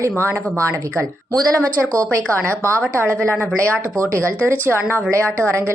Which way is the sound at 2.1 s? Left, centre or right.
Right.